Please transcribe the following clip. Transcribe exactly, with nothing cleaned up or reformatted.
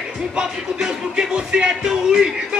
Um papo com Deus porque você é tão ruim.